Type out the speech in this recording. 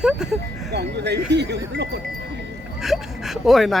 กล่องอยู่ในพี่อยู่โลด โอ้ยนาย